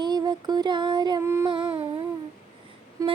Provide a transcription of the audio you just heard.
సేవకురారమ్మా.